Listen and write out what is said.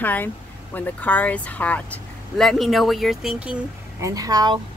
Time when the car is hot. Let me know what you're thinking and how.